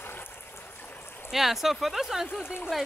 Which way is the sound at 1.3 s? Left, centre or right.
Centre.